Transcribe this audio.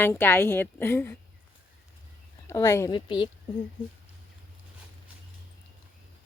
างกายเห็ด เอาไว้ให้แม่ปีก